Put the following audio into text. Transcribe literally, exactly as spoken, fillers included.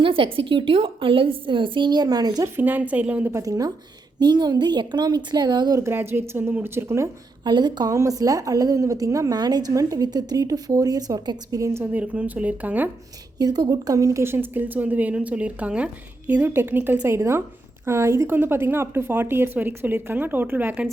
Business executive அல்லது senior manager finance சைடில் வந்து பார்த்திங்கன்னா நீங்கள் வந்து எக்கனாமிக்ஸில் ஏதாவது ஒரு கிராஜுவேட்ஸ் வந்து முடிச்சிருக்கணும் அல்லது காமர்ஸில் அல்லது வந்து பார்த்திங்கன்னா management with three to four years work experience வந்து இருக்கணும்னு சொல்லியிருக்காங்க. இதுக்கு good communication skills வந்து வேணும்னு சொல்லியிருக்காங்க. இதுவும் டெக்னிக்கல் சைடு தான். இதுக்கு வந்து பார்த்திங்கன்னா up to forty years வரைக்கும் சொல்லியிருக்காங்க. Total vacancy.